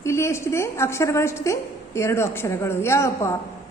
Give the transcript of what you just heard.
ಇಲ್ಲಿ ಎಷ್ಟಿದೆ ಅಕ್ಷರಗಳು? ಎಷ್ಟಿದೆ? ಎರಡು ಅಕ್ಷರಗಳು. ಯಾವಪ್ಪ?